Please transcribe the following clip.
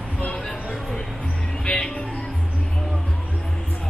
Very good.